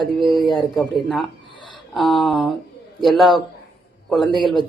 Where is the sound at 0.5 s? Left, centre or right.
Centre.